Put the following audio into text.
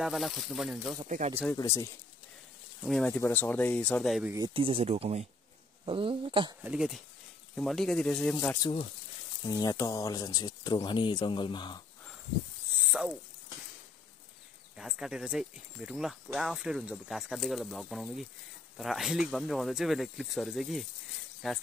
बेला खोज्नुपर्ने हुन्छ, सबै काटिसकेको रहेछ। उयो माथिबाट सर्दै सर्दै आइपुग्यो, यति चाहिँ छ ढोकोमै हल्का अलिकति यो म अलिकति रहेछ, यो पनि काट्छु। अनि यहाँ तल जान्छु यत्रो घनी जङ्गलमा। सौ घाँस काटेर चाहिँ भेटौँ ल। पुरा अप्ठ्यारो हुन्छ घाँस काट्दै गर्दा भ्लग बनाउनु कि, तर अलिक भए पनि देखाउँदा चाहिँ मैले क्लिप्सहरू चाहिँ कि घाँस।